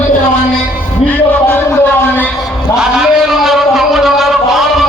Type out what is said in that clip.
వాడిని, మీతో కలిసి ఉండేవాడిని. నా అన్నయ్యలు ఉన్నారు, తమ్ముళ్ళు ఉన్నారు, బావలు.